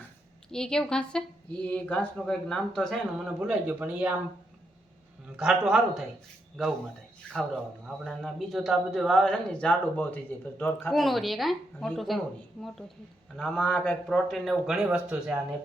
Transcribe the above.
એ કેવું ઘાસ છે? એ ઘાસનું કંઈક નામ તો છે ને, મને ભૂલાઈ ગયું, પણ એ આમ ઘાટું સારું થાય ગૌ માટે ખવડાવવામાં. આપણે ના બીજું તો આ બધું વાવે છે ને, એ જાડું બહુ થઈ જાય, પછી ઢોર ખાતા કૂણું રે કાંઈ? મોટું થાય. અને ઈ કૂણું રહે. મોટું થાય. અને આમાં કંઈક પ્રોટીન એવું ઘણી વસ્તુ છે. આ.